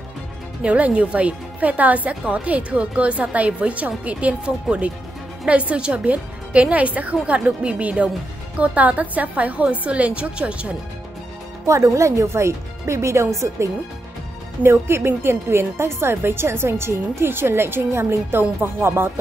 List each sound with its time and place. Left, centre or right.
0.6 s a woman's voice: right
11.6 s speech: right
14.6 s speech: right